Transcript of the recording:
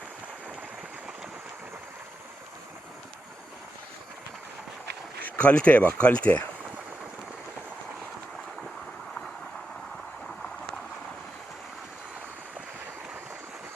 Kaliteye bak, kaliteye.